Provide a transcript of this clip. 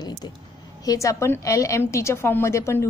इथे. हेच आपण LMTच्या फॉर्ममध्ये पण लिहू.